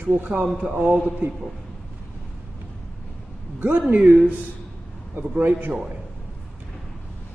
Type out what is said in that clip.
Will come to all the people. Good news of a great joy.